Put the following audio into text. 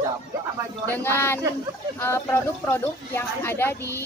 Dengan produk-produk yang ada di